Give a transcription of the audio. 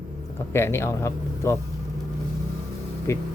แล้วก็แกะนี่ออกครับ ตัว ปิด